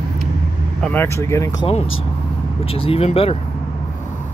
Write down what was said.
I'm actually getting clones, which is even better.